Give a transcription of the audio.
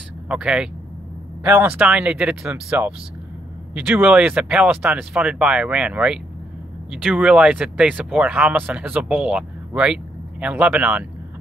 Okay? Palestine, they did it to themselves. You do realize that Palestine is funded by Iran, right? You do realize that they support Hamas and Hezbollah, right? And Lebanon.